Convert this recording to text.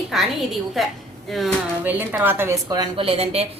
కానీ ఇది ఒక వెళ్ళిన తర్వాత వేసుకోవడానికో లేదంటే.